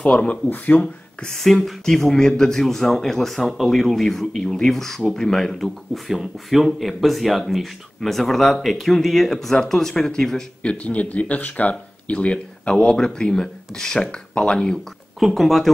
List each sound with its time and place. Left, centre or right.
0.0 s speech: left
1.2 s speech: centre
10.6 s speech: left
15.1 s speech: centre